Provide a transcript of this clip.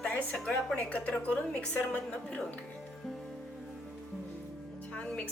आता हे सगळं आपण एकत्र करून मिक्सरमधनं फिरवून घेऊयात. छान मिक्स.